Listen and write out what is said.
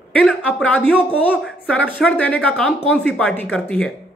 इन अपराधियों को संरक्षण देने का काम कौन सी पार्टी करती है?